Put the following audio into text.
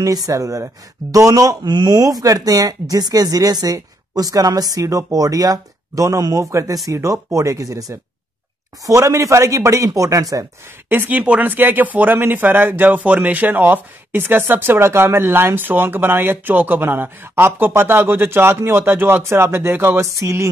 Unicellular है। दोनों move करते हैं जिसके जरिए से, उसका नाम है सीडोपोडिया। दोनों मूव करते हैं सीडोपोडिया के जरिए से। फोरामिनिफेरा की बड़ी इंपॉर्टेंस है। इसकी इंपॉर्टेंस क्या है कि फोरामिनिफेरा जब फॉर्मेशन ऑफ, इसका सबसे बड़ा काम है लाइमस्टोन को बनाना या चौक को बनाना। आपको पता होगा जो चाक नहीं होता, जो अक्सर आपने देखा होगा सीलिंग।